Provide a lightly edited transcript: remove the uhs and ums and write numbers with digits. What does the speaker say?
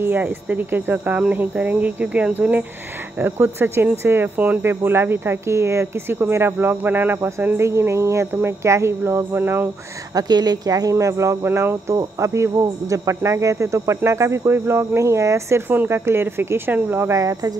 या इस तरीके का काम नहीं करेंगी, क्योंकि अंशु ने खुद सचिन से फ़ोन पे बोला भी था कि किसी को मेरा व्लॉग बनाना पसंद ही नहीं है तो मैं क्या ही व्लॉग बनाऊं, अकेले क्या ही मैं व्लॉग बनाऊं। तो अभी वो जब पटना गए थे तो पटना का भी कोई व्लॉग नहीं आया, सिर्फ उनका क्लेरिफिकेशन व्लॉग आया था।